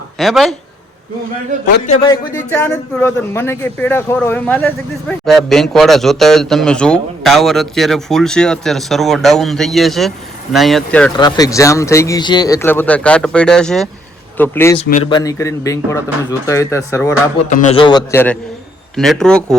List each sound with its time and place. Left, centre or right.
0.2 s a man's voice: centre
2.0 s a man's voice: centre
14.8 s speech: left
17.5 s a man's voice: left; by 19.5 s centre